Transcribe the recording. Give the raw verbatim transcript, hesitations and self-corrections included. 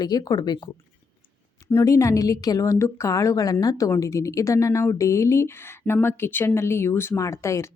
ಕೊಡಬೇಕು. ನೋಡಿ, ನಾನಿಲ್ಲಿ ಕೆಲವೊಂದು ಕಾಳುಗಳನ್ನು ತೊಗೊಂಡಿದ್ದೀನಿ. ಇದನ್ನು ನಾವು ಡೈಲಿ ನಮ್ಮ ಕಿಚನ್ನಲ್ಲಿ ಯೂಸ್ ಮಾಡ್ತಾ ಇರ್ತೀವಿ.